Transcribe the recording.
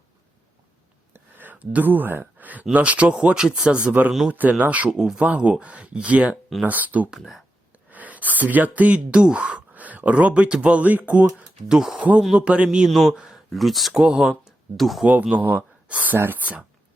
Друге, на що хочеться звернути нашу увагу, є наступне. Святий Дух робить велику духовну переміну людського духовного серця.